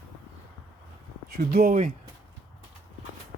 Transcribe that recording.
Чудовий.